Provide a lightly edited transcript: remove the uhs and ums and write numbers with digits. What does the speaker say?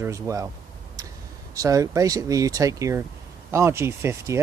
As well. So basically you take your RG58,